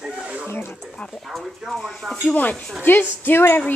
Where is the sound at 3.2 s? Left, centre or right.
Left.